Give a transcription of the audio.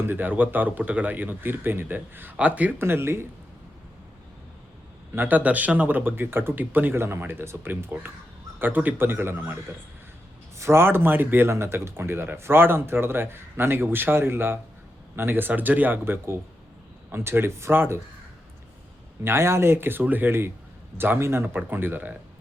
ಬಂದಿದೆ. 66 ಪುಟಗಳ ಏನು ತೀರ್ಪೇನಿದೆ, ಆ ತೀರ್ಪಿನಲ್ಲಿ ನಟ ದರ್ಶನ್ ಅವರ ಬಗ್ಗೆ ಕಟು ಟಿಪ್ಪಣಿಗಳನ್ನು ಮಾಡಿದೆ ಸುಪ್ರೀಂ ಕೋರ್ಟ್. ಕಟು ಟಿಪ್ಪಣಿಗಳನ್ನು ಮಾಡಿದ್ದಾರೆ. ಫ್ರಾಡ್ ಮಾಡಿ ಬೇಲನ್ನು ತೆಗೆದುಕೊಂಡಿದ್ದಾರೆ. ಫ್ರಾಡ್ ಅಂತ ಹೇಳಿದ್ರೆ ನನಗೆ ಹುಷಾರಿಲ್ಲ, ನನಗೆ ಸರ್ಜರಿ ಆಗಬೇಕು ಅಂಥೇಳಿ ಫ್ರಾಡ್, ನ್ಯಾಯಾಲಯಕ್ಕೆ ಸುಳ್ಳು ಹೇಳಿ ಜಾಮೀನನ್ನು ಪಡ್ಕೊಂಡಿದ್ದಾರೆ.